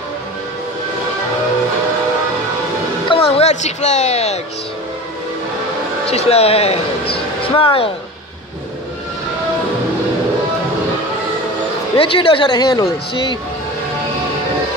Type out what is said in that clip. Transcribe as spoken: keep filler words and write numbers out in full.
Come on, we're at Six Flags. Six Flags. Smile. Richard knows how to handle it, see?